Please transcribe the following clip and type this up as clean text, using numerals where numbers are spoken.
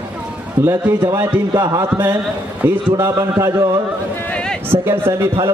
Lucky जवाई team का हाथ में इस टूर्नामेंट का जो सेकेंड सेमीफाइनल।